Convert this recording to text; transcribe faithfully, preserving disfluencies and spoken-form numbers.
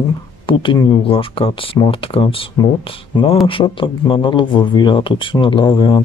Պուտինի ուղարկած մարդկանց մոտ։ Նա շատ լավ իմանալով, որ վիրահատությունը լավ է։